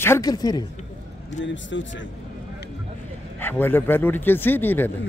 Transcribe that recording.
شحال قلتي لي؟ قلنا لهم 96. حواله بانوا لي زينين أنا.